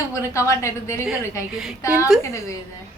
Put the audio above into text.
দুপুরে খাবারটা একটু দেরি করে খাই, কিন্তু তাও কেটে হয়ে যায়।